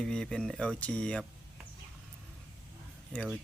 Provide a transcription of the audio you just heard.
วีเป็น LG ครับ LG.